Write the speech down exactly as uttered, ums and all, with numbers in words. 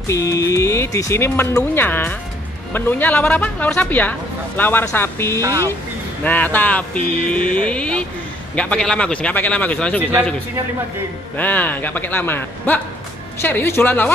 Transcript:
Tapi di sini menunya, menunya lawar apa? Lawar sapi ya? Lawar sapi. Nah, tapi nggak pakai lama, Gus, nggak pakai lama, Gus. Langsung, Gus, langsung, Gus. Sinyal lima G. Nah, nggak pakai lama. Mbak, serius jualan lawar?